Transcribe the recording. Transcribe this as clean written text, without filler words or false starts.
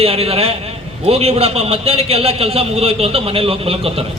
ಯಾರಿದ್ದಾರೆ, ಹೋಗ್ಲಿ ಬಿಡಪ್ಪ, ಮಧ್ಯಾಹ್ನಕ್ಕೆ ಎಲ್ಲ ಕೆಲಸ ಮುಗಿದೋಯ್ತು ಅಂತ ಮನೇಲಿ ಹೋಗಿ ಮಲ್ಕೋತಾರೆ.